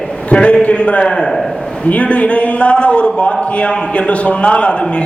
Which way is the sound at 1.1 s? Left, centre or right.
Centre.